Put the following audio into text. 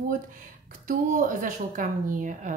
Вот. Кто зашел ко мне?